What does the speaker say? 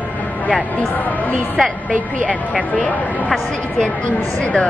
Yeah, Lisette Bakery and Cafe，它是一间英式的。